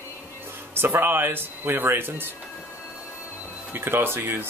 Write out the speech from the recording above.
So for eyes, we have raisins. You could also use